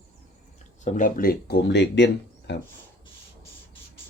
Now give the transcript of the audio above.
สำหรับเลขกลมเลขเด่นครับ